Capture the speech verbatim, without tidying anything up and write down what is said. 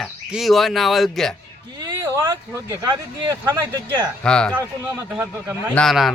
কি হয় না হয় গে। কি হয় হোক গে, গাড়ি নিয়ে থানায় দেখে। হ্যাঁ। তার কোনো আমার দেখার দরকার নাই। না না।